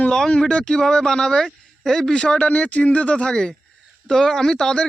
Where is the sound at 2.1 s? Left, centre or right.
Left.